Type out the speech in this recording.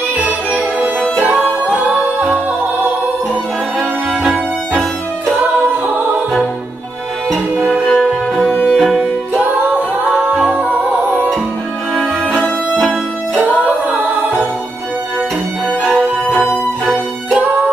Go home. Go home. Go home. Go home. Go.